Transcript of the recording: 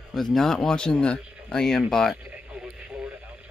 Was not watching the IM bot.